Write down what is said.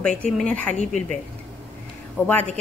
كوبايتين من الحليب البارد. وبعد كده.